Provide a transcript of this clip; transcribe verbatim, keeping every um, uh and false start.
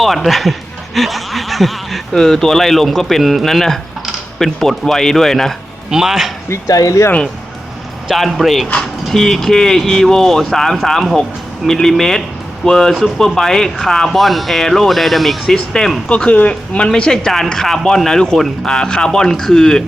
อด เออ ตัวไล่ลมก็เป็นนั่นนะ เป็นปลดไวด้วยนะ มาวิจัยเรื่อง จานเบรก ที เค Evo สามสามหกมิลลิเมตร World Superbike Carbon Aerodynamic System ก็คือมันไม่ใช่จานคาร์บอนนะทุกคน อ่า คาร์บอนคือ